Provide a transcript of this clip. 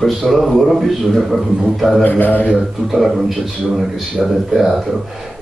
Questo lavoro bisogna proprio buttare all'aria tutta la concezione che si ha del teatro.